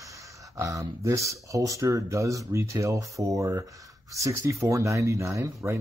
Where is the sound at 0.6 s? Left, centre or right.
Right.